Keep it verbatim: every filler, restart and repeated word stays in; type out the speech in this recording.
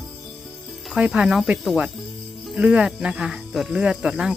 ค่อยพาน้องไปตรวจ เลือดนะคะ ตรวจเลือดตรวจร่าง